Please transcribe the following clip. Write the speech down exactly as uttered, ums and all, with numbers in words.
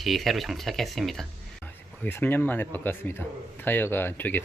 새로 장착했습니다. 거의 삼 년 만에 바꿨습니다. 타이어가 안쪽에.